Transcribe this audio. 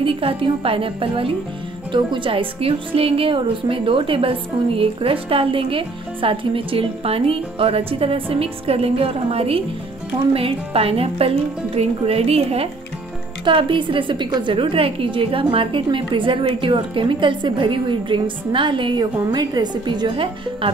दिखाती हूँ पाइनएप्पल वाली। तो कुछ आइस क्यूब्स लेंगे और उसमें 2 टेबलस्पून ये क्रश डाल देंगे, साथ ही में चिल्ड पानी, और अच्छी तरह से मिक्स कर लेंगे और हमारी homemade pineapple drink ready है। तो आप भी इस रेसिपी को ज़रूर ट्राई कीजिएगा। मार्केट में प्रिजर्वेटिव और केमिकल से भरी हुई ड्रिंक्स ना लें। ये होममेड रेसिपी जो है आप।